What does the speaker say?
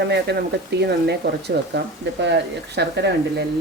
സമയമൊക്കെ നമുക്ക് തീ നന്നേ കുറച്ച് വെക്കാം. ഇതിപ്പോൾ ശർക്കര കണ്ടില്ലേ,